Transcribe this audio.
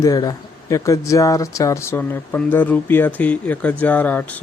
ઉંદેડા 1415 રૂપિયાથી 1800.